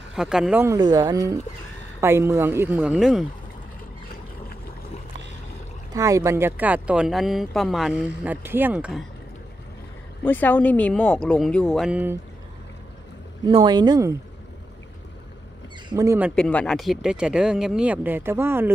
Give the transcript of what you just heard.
พากันล่องเรืออันไปเมืองอีกเมืองหนึ่ง ถ่ายบรรยากาศตอนอันประมาณนาเที่ยงค่ะ มื้อเช้านี่มีหมอกลงอยู่อันหน่อยหนึ่ง มื้อนี้มันเป็นวันอาทิตย์เด้อจ้ะเด้อ เงียบๆ เด้อ แต่ว่าเ